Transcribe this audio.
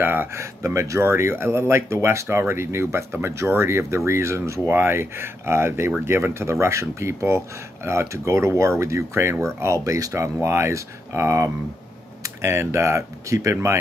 The majority, like the West already knew, but the majority of the reasons why they were given to the Russian people to go to war with Ukraine were all based on lies. And keep in mind,